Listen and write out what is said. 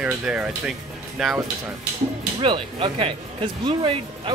They're there. I think now is the time. Really? Okay. Because Blu-ray, I